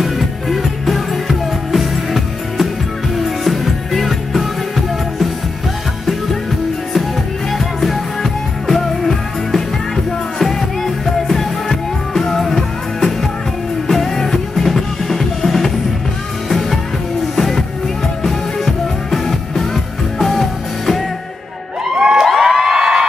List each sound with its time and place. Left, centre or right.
0.0 s music: centre
7.5 s music: centre
21.9 s cheering: right
22.2 s a sound: centre